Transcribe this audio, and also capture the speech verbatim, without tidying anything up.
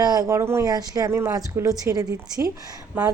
গরম হয়ে আসলে আমি মাছগুলো ছেড়ে দিচ্ছি। মাছ।